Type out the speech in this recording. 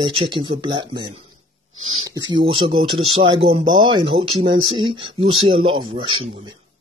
They're checking for black men. If you also go to the Saigon Bar in Ho Chi Minh City, you'll see a lot of Russian women.